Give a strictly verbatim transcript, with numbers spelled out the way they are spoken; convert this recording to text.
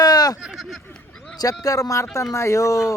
चक्कर मारताना ह्यो.